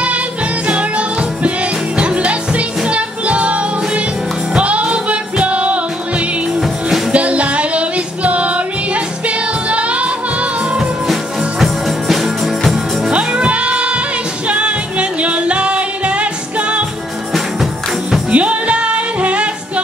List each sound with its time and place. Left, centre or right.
0.7 s music: right
4.6 s music: right
7.1 s music: right
9.7 s music: right
13.1 s music: right
18.3 s music: right